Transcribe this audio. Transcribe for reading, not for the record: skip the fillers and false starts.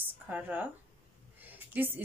Mascara. This is